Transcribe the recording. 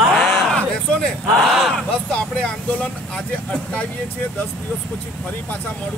રહેશો ને? બસ, તો આપણે આંદોલન આજે અટકાવીએ છીએ. 10 દિવસ પછી ફરી પાછા મળવું.